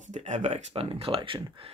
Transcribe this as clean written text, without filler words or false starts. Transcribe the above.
The ever-expanding collection.